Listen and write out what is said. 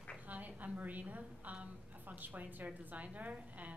Hi, I'm Marina. I'm a feng shui interior designer and